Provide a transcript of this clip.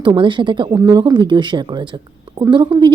তোমাদের সাথে একটা অন্যরকম ভিডিও শেয়ার করা যাক। অন্যরকম ভিডিও।